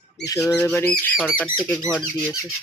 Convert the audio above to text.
বিশ্বদাদের বাড়ি সরকার থেকে ঘর দিয়েছে।